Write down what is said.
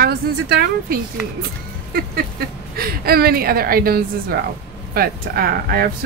Thousands of diamond paintings and many other items as well. But I absolutely